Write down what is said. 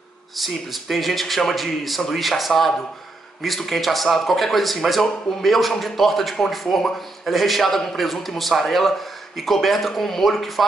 Simples. Tem gente que chama de sanduíche assado, misto quente assado, qualquer coisa assim. Mas o meu eu chamo de torta de pão de forma. Ela é recheada com presunto e mussarela e coberta com um molho que faz.